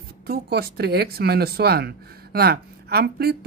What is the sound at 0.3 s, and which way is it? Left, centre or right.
Speech, right.